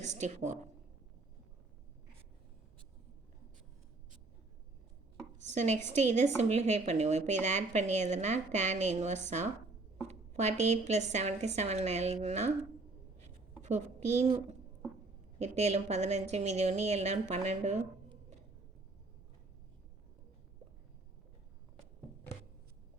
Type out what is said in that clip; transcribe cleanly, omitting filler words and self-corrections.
64. So next இதை simplify பண்ணுவோம். இப்போ இதை add பண்ணியதுன்னா tan inverse of 48 plus 77 எழுதுனா 15, 8 7 15, மீதி 1, 7 12.